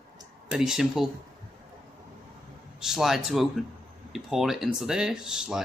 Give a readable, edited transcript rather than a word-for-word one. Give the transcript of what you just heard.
Very simple. Slide to open. You pour it into there, slide.